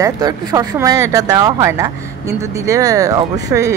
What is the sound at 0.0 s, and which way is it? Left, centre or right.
Speech, centre.